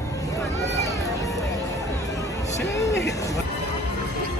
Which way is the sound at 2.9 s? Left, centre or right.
Left.